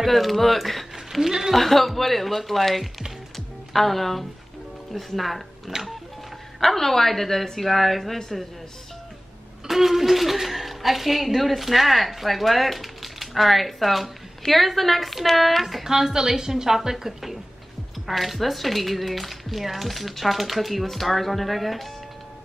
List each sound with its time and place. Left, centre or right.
0.0 s a woman's voice: centre
3.3 s music: centre
5.1 s a woman's voice: centre
5.7 s printer: right
6.6 s a woman's voice: centre
9.7 s a woman's voice: centre
15.8 s a woman's voice: centre
18.0 s a woman's voice: centre